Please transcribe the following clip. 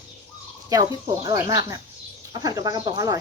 แจ่วพริกผงอร่อยมากเนี่ย เอาผัดกับปลากระป๋องอร่อย